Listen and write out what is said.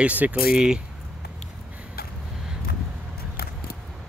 Basically,